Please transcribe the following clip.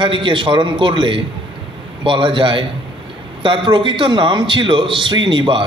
বিহারীকে স্মরণ করলে বলা যায় তার প্রকৃত নাম ছিল শ্রীনিবাস।